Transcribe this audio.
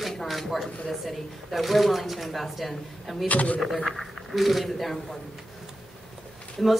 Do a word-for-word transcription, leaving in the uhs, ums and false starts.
Think are important for the city, that we're willing to invest in, and we believe that they're, we believe that they're important. The most